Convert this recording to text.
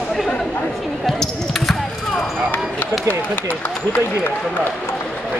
It's okay, it's okay. Good idea, good luck.